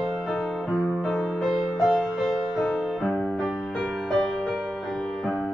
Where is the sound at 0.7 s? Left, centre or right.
Centre.